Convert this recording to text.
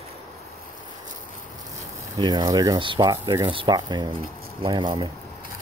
You know, they're gonna spot me and land on me.